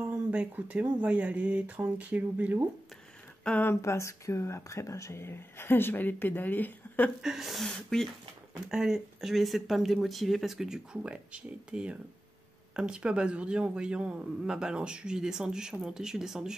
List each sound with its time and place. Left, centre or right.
0.5 s speech: right
3.4 s speech: centre
3.8 s speech: left
7.2 s speech: centre
8.5 s speech: centre